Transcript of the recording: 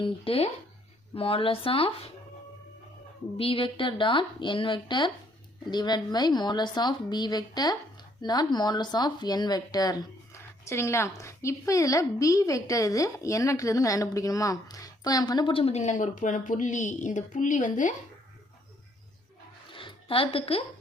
Into modulus of b vector dot n vector divide by modulus of b vector dot modulus of n vector, சரிங்களா? இப்போ இதில் B vector இது, என் vector எதுன்னு கண்டுபிடிக்கணுமா? இப்போ நம்ம கண்டுபிடிச்சோம் பார்த்தீங்களா? இங்கே ஒரு புள்ளி, இந்த புள்ளி வந்து தளத்துக்கு.